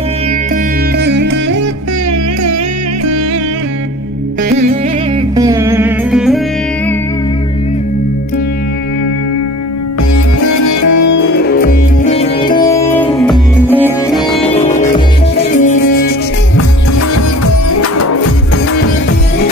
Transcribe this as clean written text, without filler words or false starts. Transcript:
(no speech)